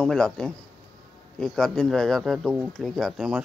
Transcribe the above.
में लाते हैं, एक आध दिन रह जाता है तो ऊँट लेके आते हैं।